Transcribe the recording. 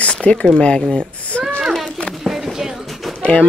Sticker magnets. And